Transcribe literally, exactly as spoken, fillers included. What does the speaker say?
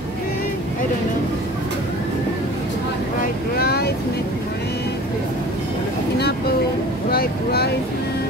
I don't know. Fried rice, mixed pineapple, fried rice.